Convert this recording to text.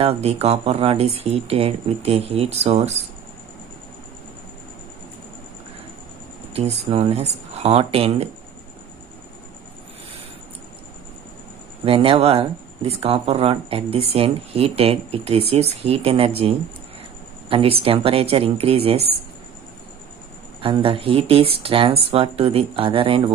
Of the copper rod is heated with a heat source. It is known as hot end. Whenever this copper rod at this end heated, it receives heat energy and its temperature increases and the heat is transferred to the other end.